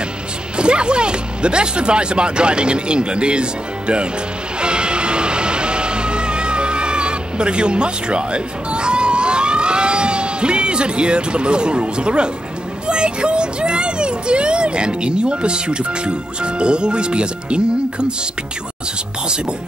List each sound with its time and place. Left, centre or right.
0.6 s speech: right
4.6 s music: right
12.8 s speech: right